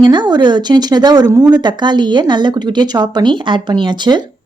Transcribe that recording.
ஒரு சின்ன சின்னதாக ஒரு 3 தக்காளியை நல்லா குட்டி குட்டியாக சாப் பண்ணி ஆட் பண்ணியாச்சு.